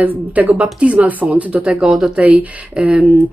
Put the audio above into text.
Tego baptismal font, do tej.